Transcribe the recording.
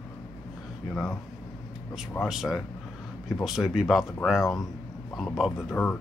You know, that's what I say. People say be about the ground. I'm above the dirt.